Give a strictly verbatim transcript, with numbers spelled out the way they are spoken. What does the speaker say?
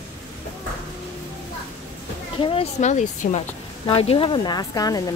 Can't really smell these too much. Now I do have a mask on, and the